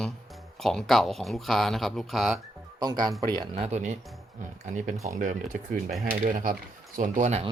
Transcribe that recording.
ของเก่าของลูกค้านะครับ ลูกค้าต้องการเปลี่ยนนะตัวนี้อันนี้เป็นของเดิมเดี๋ยวจะคืนไปให้ด้วยนะครับ ส่วนตัวหนัง